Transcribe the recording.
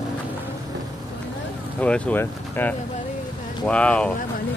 สวยสวยฮะ ว้าว